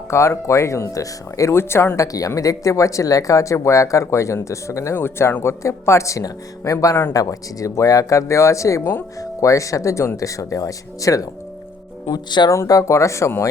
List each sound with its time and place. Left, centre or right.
0.1 s speech: left
2.1 s speech: left
4.9 s speech: left
8.8 s speech: left
9.2 s speech: left
12.1 s speech: left
12.5 s speech: left